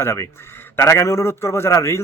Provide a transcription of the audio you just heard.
যাবে। তার আগে আমি অনুরোধ করবো, যারা রিল